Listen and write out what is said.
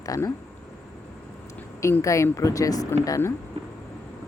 ఇంకా ఇంప్రూవ్ చేసుకుంటాను.